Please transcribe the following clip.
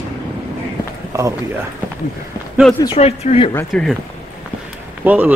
Oh, yeah. No, it's right through here, right through here. Well, it was.